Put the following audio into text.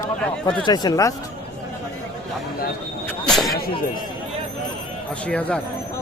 কত চাইছেন লাস্ট? 80,000।